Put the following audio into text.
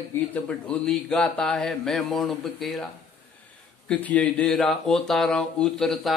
गीत बढोली गाता है मेमण बकेरा। किथिये डेरा उतारा उतरता।